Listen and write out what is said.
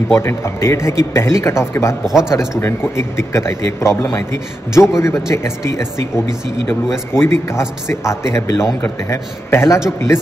Important update है कि पहली कट ऑफ के बाद बहुत सारे स्टूडेंट को एक दिक्कत आई थी, एक प्रॉब्लम आई थी। जो कोई भी बच्चे ST, SC, OBC, EWS कोई भी कास्ट से आते हैं, बिलोंग करते हैं, पहला जो लिस्ट